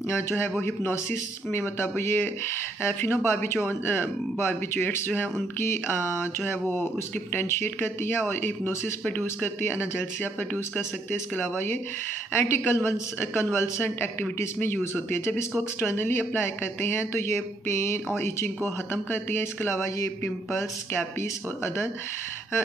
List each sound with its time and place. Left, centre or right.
0.1 s speech: left
11.1 s speech: left